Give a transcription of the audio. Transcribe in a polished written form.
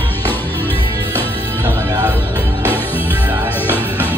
Coming out of the side.